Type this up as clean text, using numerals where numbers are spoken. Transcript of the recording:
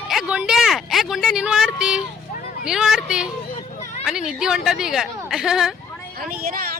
ಏ ಗುಂಡ್ಯಾ, ಏ ಗುಂಡೆ, ನೀನು ಆಡ್ತಿ, ನೀನು ಆಡ್ತಿ. ಅಲ್ಲಿ ನಿದ್ದೆ ಹೊಂಟದ ಈಗ.